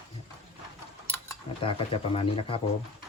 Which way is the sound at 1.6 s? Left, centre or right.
Centre.